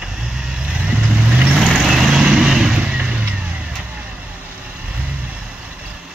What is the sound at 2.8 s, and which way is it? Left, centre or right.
Vehicle, right.